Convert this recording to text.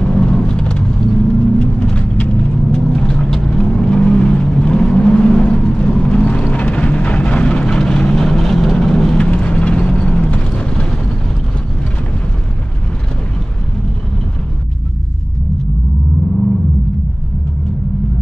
(no speech)